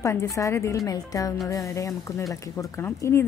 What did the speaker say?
പഞ്ചസാര ഇതിൽ മെൽറ്റാകുന്നത് വരെ നമുക്കൊന്ന് ഇളക്കി കൊടുക്കണം. ഇനി